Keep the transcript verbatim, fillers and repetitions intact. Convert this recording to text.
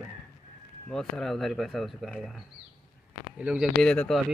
बहुत सारा उधारी पैसा हो चुका है यहाँ। ये लोग जब दे देता तो अभी।